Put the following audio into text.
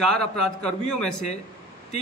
4 अपराध कर्मियों में से